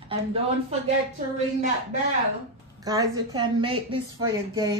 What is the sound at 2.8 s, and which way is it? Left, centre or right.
Speech, centre.